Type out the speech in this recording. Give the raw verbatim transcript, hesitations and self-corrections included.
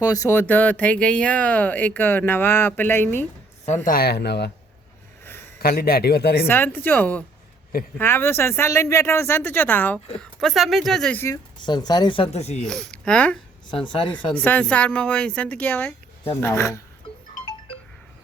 શોધ થઈ ગઈ હ એક નવા પેલા એની. સંત આયા નવા, ખાલી દાઢી વધારે. સંત જો, હા, બધો સંસાર લઈને બેઠા હો, સંત ચો થાઓ, પછી અમે જો જઈશું. સંસારી સંત છીએ. હા. સંસારી સંત છીએ. સંસારમાં હોય સંત કહેવાય? કેમ ના હોય?